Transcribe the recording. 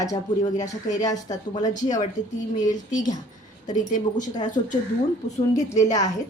राजापुरी वगैरे अशा कैऱ्या असतात. तुम्हाला जी आवडते ती मिळेल ती घ्या. तर इथे बघू शकता, ह्या स्वच्छ धुवून पुसून घेतलेल्या आहेत.